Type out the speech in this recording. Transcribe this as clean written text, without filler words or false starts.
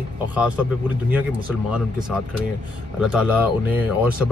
और ख़ास तौर पे पूरी दुनिया के मुसलमान उनके साथ खड़े हैं। अल्लाह ताला उन्हें और सब्र।